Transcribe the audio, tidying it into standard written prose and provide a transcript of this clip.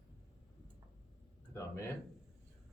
그 다음에.